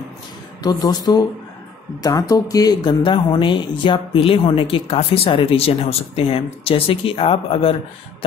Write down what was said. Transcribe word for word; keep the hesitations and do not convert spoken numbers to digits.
तो दोस्तों, दांतों के गंदा होने या पीले होने के काफ़ी सारे रीजन हो सकते हैं। जैसे कि आप अगर।